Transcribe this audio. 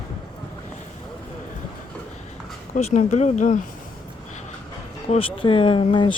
Кожне блюдо коштує менше.